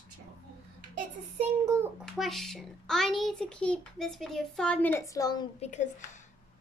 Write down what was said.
It's a single question. I need to keep this video 5 minutes long because